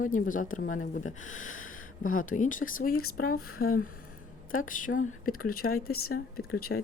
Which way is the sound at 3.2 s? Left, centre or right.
Left.